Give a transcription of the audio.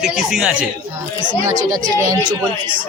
Kissing আছে। হ্যাঁ, kissing আছে। এটা হচ্ছে র্যাঞ্চো গোল্ডফিশ।